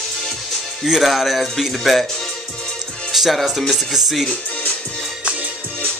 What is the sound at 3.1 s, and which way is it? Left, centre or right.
Music, centre.